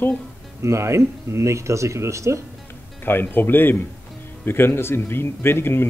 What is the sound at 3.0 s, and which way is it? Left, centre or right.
Speech, left.